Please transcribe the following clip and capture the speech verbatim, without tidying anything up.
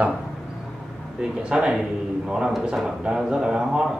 Thì kệ sắt này thì nó là một cái sản phẩm đang rất là đang hot.